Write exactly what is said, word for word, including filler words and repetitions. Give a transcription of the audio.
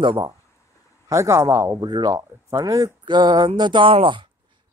的吧，还干嘛？我不知道。反正呃，那当然了。